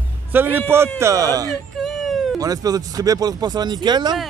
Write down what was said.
Salut les potes. On espère que tu serais bien pour notre part, ça va nickel.